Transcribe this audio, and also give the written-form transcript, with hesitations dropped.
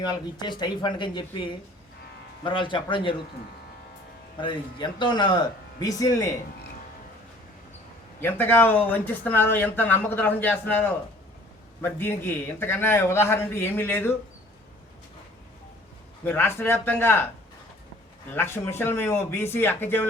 వాళ్ళకి ఇచ్చే స్టైఫండ్ అని చెప్పి మరి వాళ్ళు చెప్పడం జరుగుతుంది. మరి ఎంతో బీసీలని ఎంతగా వంచిస్తున్నారో, ఎంత నమ్మక ద్రోహం చేస్తున్నారో మరి దీనికి ఇంతకన్నా ఉదాహరణ అంటూ ఏమీ లేదు. మీరు రాష్ట్ర వ్యాప్తంగా 1,00,000 మిషన్లు మేము బీసీ అక్కచెల్లె.